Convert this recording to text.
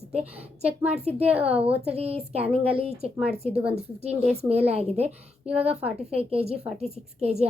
Check ಮಾಡಿಸಿದ್ದೆ ಹೋದ್ಸರಿ ಸ್ಕ್ಯಾನಿಂಗಲ್ಲಿ check ಮಾಡಿಸಿದ್ದು ಒಂದು 15 days ಮೇಲೆ ಆಗಿದೆ. ಇವಾಗ 45 kg, 46 kg.